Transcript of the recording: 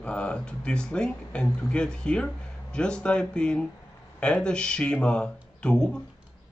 to this link, and to get here, just type in add a Schema tube.